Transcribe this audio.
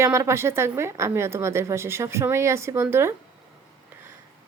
আমার পাশে থাকবে, আমিও তোমাদের পাশে সবসময়ই আছি বন্ধুরা।